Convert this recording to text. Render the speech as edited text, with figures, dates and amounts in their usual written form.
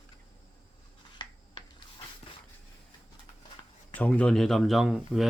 정전회담장.